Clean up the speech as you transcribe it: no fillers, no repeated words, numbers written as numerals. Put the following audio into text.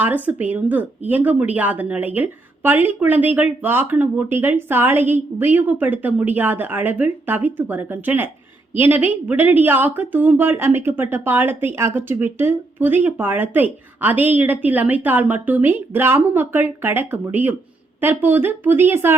அரசு பேருந்து இயங்க முடியாத நிலையில் பள்ளி குழந்தைகள், வாகன ஓட்டிகள் சாலையை உபயோகப்படுத்த முடியாத அளவில் தவித்து வருகின்றனர். எனவே உடனடியாக தூம்பால் அமைக்கப்பட்ட பாலத்தை அகற்றிவிட்டு புதிய பாலத்தை அதே இடத்தில் அமைத்தால் மட்டுமே கிராம மக்கள் கடக்க முடியும். தற்போது புதிய